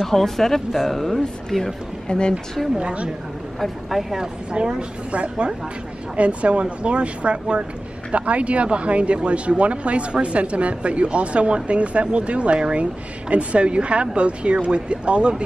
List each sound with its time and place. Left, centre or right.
0.0 s speech: centre
2.0 s a woman's voice: left
2.8 s speech: right
3.5 s speech: centre
4.2 s speech: right